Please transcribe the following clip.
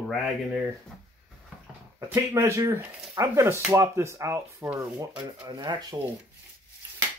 Rag in there. A tape measure. I'm going to swap this out for an actual